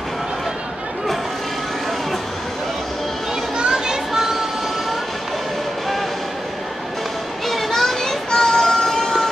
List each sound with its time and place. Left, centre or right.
3.7 s children playing: centre
7.4 s children playing: centre
8.3 s child singing: left
8.5 s synthetic singing: centre